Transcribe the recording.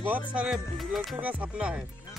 बहुत सारे लड़कों का सपना है।